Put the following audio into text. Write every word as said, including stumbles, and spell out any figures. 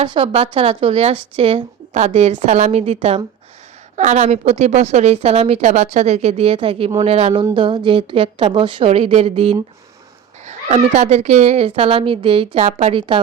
সব বাচ্চারা চলে আসছে, তাদের সালামি দিতাম। আর আমি প্রতি বছর এই সালামিটা বাচ্চাদেরকে দিয়ে থাকি, মনের আনন্দ, যেহেতু একটা বছর ঈদের দিন আমি তাদেরকে সালামি দেই, যা পারি তা।